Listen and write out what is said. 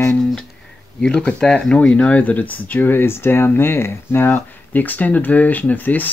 And you look at that and all you know that it's the Djur is down there. Now, the extended version of this